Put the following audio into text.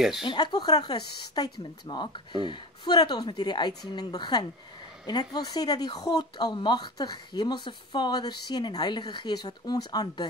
En ek wil graag 'n statement maak voordat ons met hierdie uitsending begin. En ek wil sê dat die God Almagtig, Hemelse Vader, Seun en Heilige Gees wat ons aanbid,